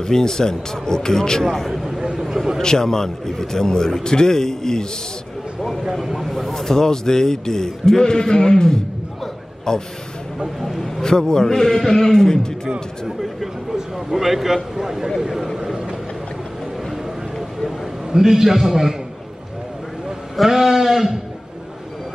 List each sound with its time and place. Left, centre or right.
0.0 s a man's voice: centre
2.1 s a sound: centre
2.6 s a man's voice: left
5.9 s speech: centre
6.2 s a sound: centre
6.5 s a man's voice: centre
10.6 s speech: centre
11.0 s a man's voice: left
13.0 s a man's voice: centre
17.6 s a man's voice: centre
20.3 s a man's voice: centre